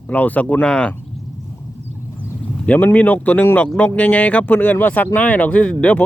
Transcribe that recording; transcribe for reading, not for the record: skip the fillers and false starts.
เราสกุณา เดี๋ยวมันมีนกตัวหนึ่งดอกนกใหญ่ๆครับเพื่อนเอื้อนว่าสักนายดอกที่เดี๋ยวผม